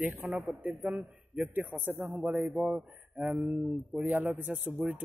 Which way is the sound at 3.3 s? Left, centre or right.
Right.